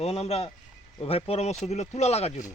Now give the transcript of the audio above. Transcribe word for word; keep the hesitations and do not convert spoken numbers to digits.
তখন আমরা ওই ভাই পরামর্শ দিল তুলা লাগার জন্য।